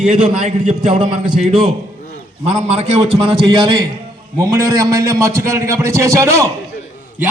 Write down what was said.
ఏదో నాయకుడు చెప్తే ఎవడో మనకు చేయడు, మనం మనకే వచ్చి మనం చెయ్యాలి. ముమ్మిడివరం ఎమ్మెల్యే మచ్చుగారెడ్డి కాబట్టి చేశాడు.